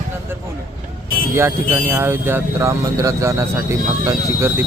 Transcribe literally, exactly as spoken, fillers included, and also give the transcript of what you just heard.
नंतर बोलू. या ठिकाणी अयोध्यात राम मंदिरात जाण्यासाठी भक्तांची गर्दी.